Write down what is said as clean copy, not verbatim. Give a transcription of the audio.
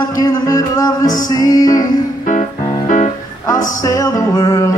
In the middle of the sea, I'll sail the world.